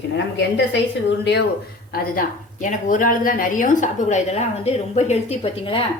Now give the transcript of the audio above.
நமக்கு எந்த சைஸ் உருண்டையோ அதுதான். எனக்கு ஒரு ஆளுக்கு தான், நிறையவும் சாப்பிடக்கூடாது. இதெல்லாம் வந்து ரொம்ப ஹெல்த்தி பார்த்தீங்களா.